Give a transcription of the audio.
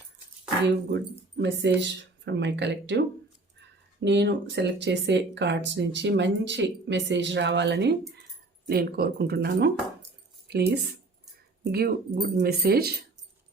Give good message from my collective. నేను select చేసే cards నుంచి మంచి మెసేజ్ రావాలని నేను కోరుకుంటున్నాను. Please give good message.